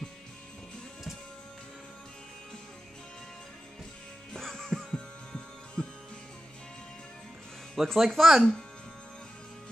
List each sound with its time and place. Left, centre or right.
4.3 s music: centre
4.9 s heart sounds: centre
7.7 s speech: centre